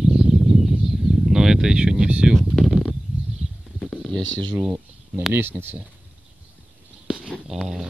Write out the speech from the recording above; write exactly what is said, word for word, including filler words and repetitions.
Но это еще не все. Я сижу на лестнице, а